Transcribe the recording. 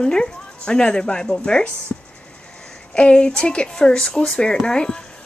Another Bible verse, a ticket for school spirit night.